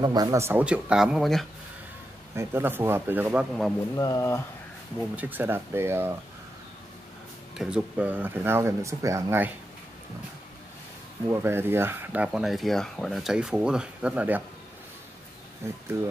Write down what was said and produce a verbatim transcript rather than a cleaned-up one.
Đang bán là sáu triệu tám các bác nhé. Đấy, rất là phù hợp để cho các bác mà muốn uh, mua một chiếc xe đạp để uh, thể dục uh, thể thao rèn luyện sức khỏe hàng ngày. Mua về thì uh, đạp con này thì uh, gọi là cháy phố rồi, rất là đẹp. Đấy, từ.